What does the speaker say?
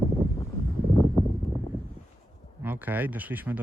Okej, doszliśmy do